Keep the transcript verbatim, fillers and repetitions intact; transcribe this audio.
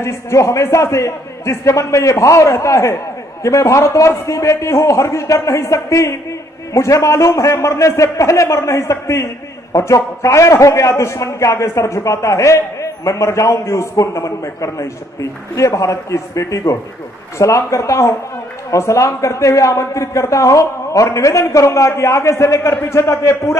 जिस जो हमेशा से जिसके मन में ये भाव रहता है कि मैं भारतवर्ष की बेटी हूं, हरगिज डर नहीं सकती, मुझे मालूम है मरने से पहले मर नहीं सकती, और जो कायर हो गया दुश्मन के आगे सर झुकाता है, मैं मर जाऊंगी उसको नमन मैं कर नहीं सकती। ये भारत की इस बेटी को सलाम करता हूं और सलाम करते हुए आमंत्रित करता हूं और निवेदन करूंगा कि आगे से लेकर पीछे तक ये पूरा।